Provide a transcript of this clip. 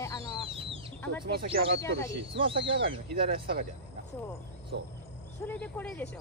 そう、つま先上がっとるし、つま先上がりの左足下がりやねんな。そう。そう。それでこれでしょ。